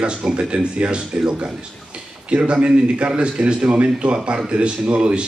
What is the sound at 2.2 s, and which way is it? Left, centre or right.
Speech, right.